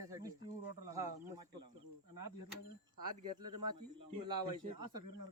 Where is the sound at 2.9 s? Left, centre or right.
Right.